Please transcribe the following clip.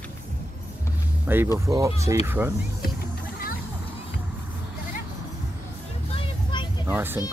Mablethorpe seafront. Nice and